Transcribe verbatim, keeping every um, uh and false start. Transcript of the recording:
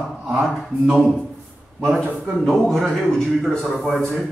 आठ, नऊ. मला चक्क नऊ घरं हे उजवीकडे सरकवायचे.